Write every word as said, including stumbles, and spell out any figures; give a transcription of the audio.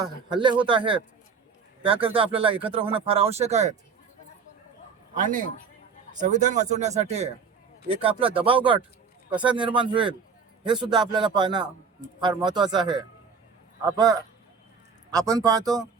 हल्ले होत आहेत, त्याकरिता आपल्याला एकत्र होणं फार आवश्यक आहे आणि संविधान वाचवण्यासाठी एक आपला दबाव गट कसा निर्माण होईल हे सुद्धा आपल्याला पाहणं फार महत्त्वाचं आहे. आपण आपण पाहतो.